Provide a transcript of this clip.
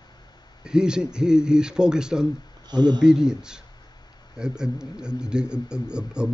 He's focused on obedience. A